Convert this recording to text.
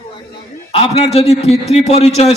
আপনার যদি পিতৃ পরিচয়।